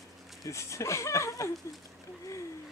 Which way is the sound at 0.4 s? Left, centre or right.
Left.